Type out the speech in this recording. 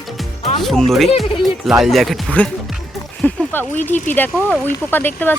সুন্দরী লাল জ্যাকেট পরে। পোকা, উই ঢিপি দেখো, উই পোকা দেখতে পাচ্ছ।